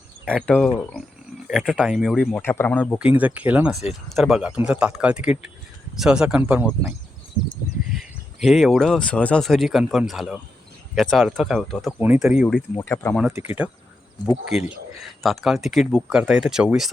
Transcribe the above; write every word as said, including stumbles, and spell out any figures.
At a at a time एवढी मोठ्या प्रमाणात बुकिंग जर केलं नसेल तर बघा, तुमचं तात्काळ तिकीट सहसा कन्फर्म होत नाही. हे एवढं सहजासहजी कन्फर्म झालं याचा अर्थ काय होतो, तर कोणीतरी एवढी मोठ्या प्रमाणात तिकीटं बुक केली. तात्काळ तिकीट बुक करता येतं चोवीस.